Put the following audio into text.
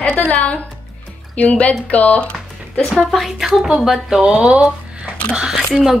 Ito lang, yung bed ko. Tapos papakita ko pa ba to? Baka kasi mag